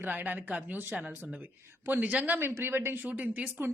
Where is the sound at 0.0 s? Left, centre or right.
Right.